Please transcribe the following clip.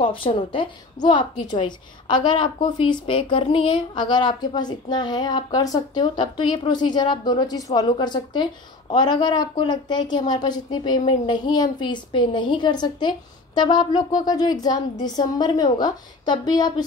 Option होता है, वो आपकी चॉइस। अगर आपको फ़ीस पे करनी है, अगर आपके पास इतना है, आप कर सकते हो, तब तो ये प्रोसीजर आप दोनों चीज़ फॉलो कर सकते हैं। और अगर आपको लगता है कि हमारे पास इतनी पेमेंट नहीं है, हम फीस पे नहीं कर सकते, तब आप लोगों का जो एग्ज़ाम दिसंबर में होगा तब भी आप इस